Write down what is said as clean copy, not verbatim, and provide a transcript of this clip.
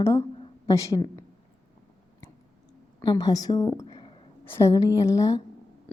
ಮಾಡೋ ಮಷೀನ್. ನಮ್ ಹಸು ಸಗಣಿ ಎಲ್ಲ.